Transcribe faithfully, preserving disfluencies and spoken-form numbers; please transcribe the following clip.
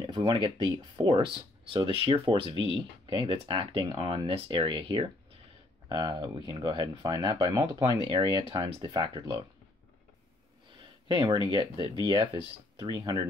If we want to get the force, so the shear force V, okay, that's acting on this area here, uh, we can go ahead and find that by multiplying the area times the factored load. Okay, and we're going to get that V F is three hundred.